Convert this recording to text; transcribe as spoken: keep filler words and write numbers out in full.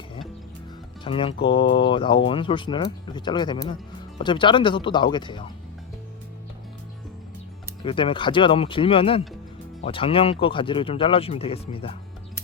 이렇게 작년 거 나온 솔순을 이렇게 자르게 되면은 어차피 자른 데서 또 나오게 돼요. 그렇기 때문에 가지가 너무 길면은 작년 거 가지를 좀 잘라주시면 되겠습니다.